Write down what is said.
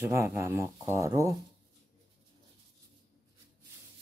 Žvavamo koru.